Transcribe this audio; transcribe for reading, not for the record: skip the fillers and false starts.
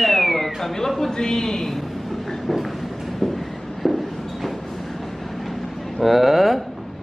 Ela, Camila Pudim. Hã?